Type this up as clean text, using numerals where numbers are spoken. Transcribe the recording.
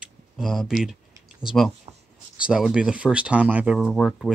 bead as well. So that would be the first time I've ever worked with.